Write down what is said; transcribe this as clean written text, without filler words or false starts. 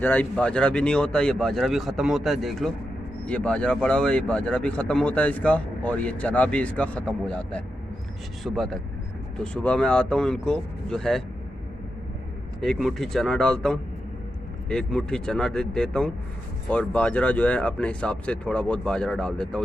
बाजरा भी नहीं होता, ये बाजरा भी ख़त्म होता है, देख लो ये बाजरा पड़ा हुआ है, ये बाजरा भी ख़त्म होता है इसका, और ये चना भी इसका ख़त्म हो जाता है सुबह तक। तो सुबह मैं आता हूँ, इनको जो है एक मुट्ठी चना डालता हूँ, एक मुट्ठी चना देता हूँ, और बाजरा जो है अपने हिसाब से थोड़ा बहुत बाजरा डाल देता हूँ।